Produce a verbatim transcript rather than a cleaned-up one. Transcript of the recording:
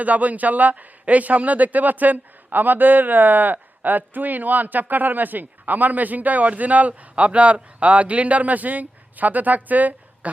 যাবো ইনশাল্লাহ। এই সামনে দেখতে পাচ্ছেন আমাদের two in one চাপকাটার machine. আমার মেশিনটাই অরিজিনাল আপনার গ্লিন্ডার মেশিন, সাথে থাকছে।